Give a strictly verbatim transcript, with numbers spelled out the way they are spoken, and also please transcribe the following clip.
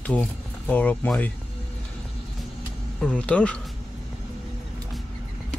To power up my router.